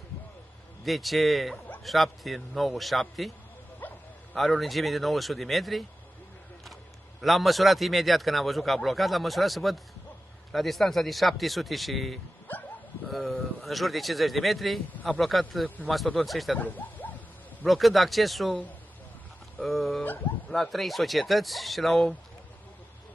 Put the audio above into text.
DC 797, are o lungime de 900 de metri. L-am măsurat imediat când am văzut că a blocat, l-am măsurat să văd la distanța de 700 și în jur de 50 de metri, a blocat cu mastodonții ăștia drumul. Blocând accesul la trei societăți și la o